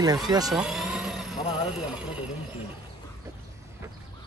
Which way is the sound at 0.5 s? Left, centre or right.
Centre.